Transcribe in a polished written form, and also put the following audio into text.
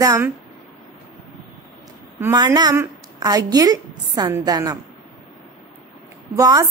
மணம் அகில் சந்தனம்.